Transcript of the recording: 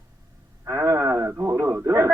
Ha, doğru değil mi?